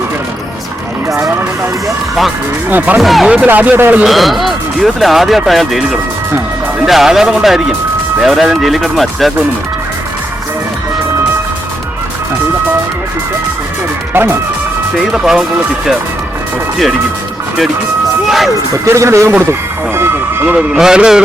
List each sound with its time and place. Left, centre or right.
2.6 s speech: right
3.0 s speech: centre
3.4 s speech: right
4.0 s speech: centre
14.1 s speech: right
14.9 s speech: centre
18.3 s speech: centre
18.9 s speech: right
19.4 s vehicle: right
20.6 s speech: centre